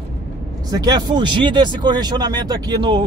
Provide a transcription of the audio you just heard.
Você quer fugir desse congestionamento aqui no